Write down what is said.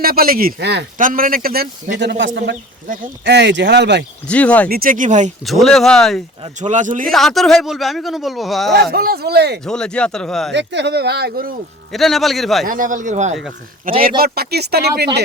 নেপালি গির। হ্যাঁ। টান মারেন একটা দেন, দ্বিতীয় নম্বর, 5 নম্বর। দেখেন। এই যে হেলাল ভাই। জি ভাই। নিচে কি ভাই? ঝোলে ভাই। আর ঝোলাঝুলি। এটা আতর ভাই বলবে, আমি কেন বলবো ভাই? ঝোলে ঝোলে। ঝোলে জি আতর ভাই। দেখতে হবে ভাই গরু। এটা নেপাল গির ভাই। হ্যাঁ, নেপাল গির ভাই। ঠিক আছে। আচ্ছা, এরপর পাকিস্তানি প্রিন্টে।